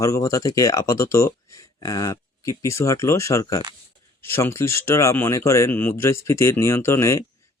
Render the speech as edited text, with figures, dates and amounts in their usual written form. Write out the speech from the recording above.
মহার্ঘ ভাতা থেকে আপাতত পিছু হটল সরকার। সংশ্লিষ্টরা মনে করেন, মুদ্রাস্ফীতির নিয়ন্ত্রণে।